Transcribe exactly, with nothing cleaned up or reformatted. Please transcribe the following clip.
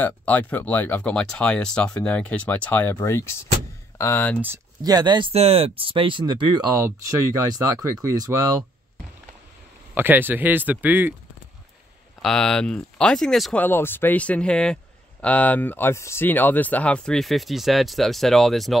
I put like, I've got my tire stuff in there in case my tire breaks. And yeah, there's the space in the boot. I'll show you guys that quickly as well. Okay, so here's the boot. Um, I think there's quite a lot of space in here. Um, I've seen others that have three fifty Zs that have said, oh, there's not